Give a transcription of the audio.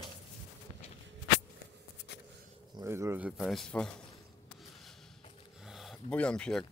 Moi drodzy Państwo, bujam się jak